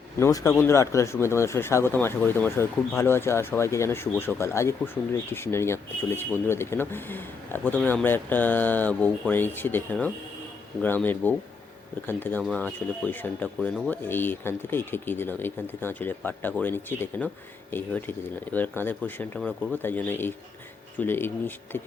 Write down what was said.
নমস্কার বন্ধুরা, আর্ট ক্লাসরুমে তোমাদের সবাই স্বাগতম। আশা করি তোমরা সবাই খুব ভালো আছো আর সবাইকে যেন শুভ সকাল। আজ খুব সুন্দর একটি সিনারি আঁকতে চলেছি বন্ধুরা, দেখে নাও। প্রথমে আমরা একটা বউ করে নিচ্ছি, দেখে নাও, গ্রামের বউ। এখান থেকে আমরা আঁচলের পজিশনটা করে নেবো। এই এখান থেকে এই ঠেকিয়ে দিলাম, এখান থেকে আঁচলের পাটটা করে নিচ্ছি, দেখে নাও, এইভাবে ঠেকিয়ে দিলাম। এবার কাঁধের পজিশনটা আমরা করবো, তাই জন্য এই চুলের এই নিচ থেকে।